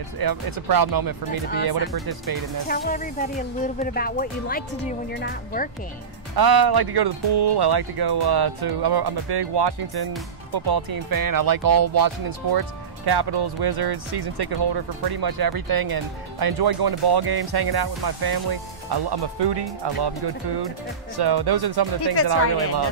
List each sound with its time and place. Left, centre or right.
0.2 s speech: right
2.7 s speech: centre
6.3 s speech: right